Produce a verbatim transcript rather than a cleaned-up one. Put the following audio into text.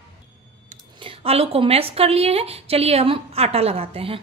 आलू को मैश कर लिए हैं। चलिए हम आटा लगाते हैं।